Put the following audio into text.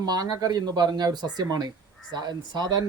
മാങ്ങക്കറി എന്ന് പറഞ്ഞ ഒരു സസ്യമാണ്. സാധാരണ.